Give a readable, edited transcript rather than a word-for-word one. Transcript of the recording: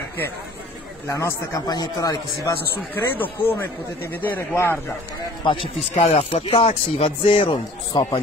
Perché la nostra campagna elettorale che si basa sul credo, come potete vedere, guarda, pace fiscale, la flat tax, IVA zero, stop.